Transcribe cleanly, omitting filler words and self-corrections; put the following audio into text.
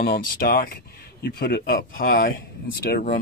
On stock, you put it up high instead of running.